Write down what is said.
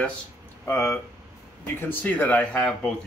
This, you can see that I have both